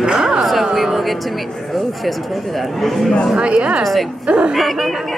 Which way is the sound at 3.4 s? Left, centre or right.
Right.